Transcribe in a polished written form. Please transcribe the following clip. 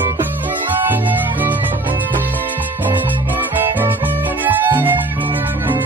(no speech)